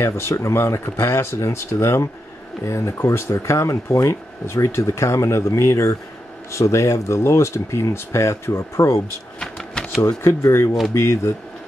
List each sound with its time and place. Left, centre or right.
0.0 s speech: left
9.4 s sewing machine: centre
10.0 s speech: left